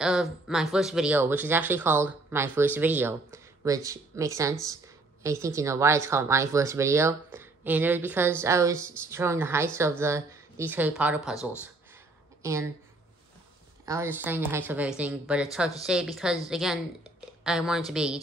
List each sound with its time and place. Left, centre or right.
0.0 s speech: centre
12.4 s speech: centre
13.8 s speech: centre